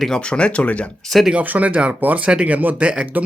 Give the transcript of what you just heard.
অপশনে চলে যান। সেটিং অপশনে যাওয়ার পর সেটিং এর মধ্যে একদম